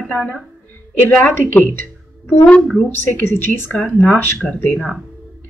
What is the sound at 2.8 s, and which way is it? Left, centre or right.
Speech, left.